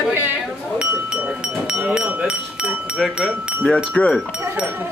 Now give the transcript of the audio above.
Okay. Yeah, is that good? Yeah, it's good.